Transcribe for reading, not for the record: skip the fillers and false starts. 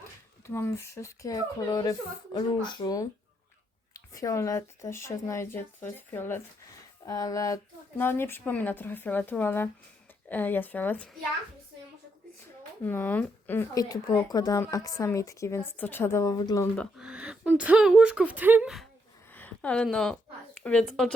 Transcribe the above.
Tu mamy wszystkie kolory różu. Fiolet też się znajdzie, to jest fiolet, ale no nie przypomina trochę fioletu, ale jest fiolet. Ja sobie muszę kupić ślub. No i tu poukładałam aksamitki, więc to czadowo wygląda. Mam całe łóżko w tym. Ale no, więc.